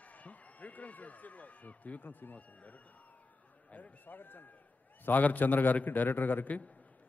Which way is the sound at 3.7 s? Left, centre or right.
Left.